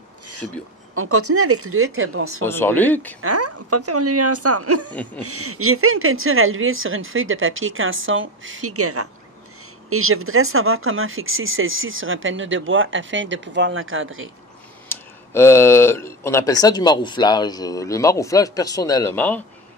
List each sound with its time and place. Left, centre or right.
0.9 s speech: right
2.4 s speech: centre
3.2 s speech: right
14.9 s speech: centre